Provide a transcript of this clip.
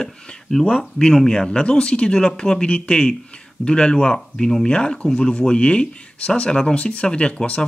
loi binomiale. La densité de la probabilité de la loi binomiale, comme vous le voyez, ça c'est la densité, ça veut dire quoi? Ça